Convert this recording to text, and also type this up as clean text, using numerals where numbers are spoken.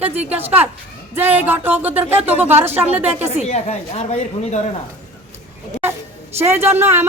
জিজ্ঞেস কর যে এই ঘটকদেরকে তোকে ঘরের সামনে দেখেছি। আর ভাইয়ের খুনি ধরে না। সেই জন্য।